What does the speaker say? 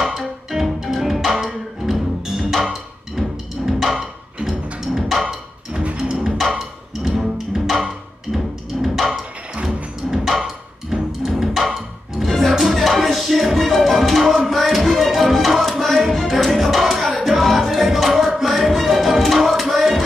Now quit that bitch shit, we gon' fuck you up, man. We gon' fuck you up, man. Now get the fuck out of Dodge, it ain't gon' work, man. We gon' fuck you up, man.